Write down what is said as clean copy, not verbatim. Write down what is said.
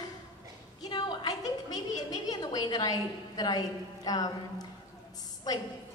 You know, I think maybe in the way that I like.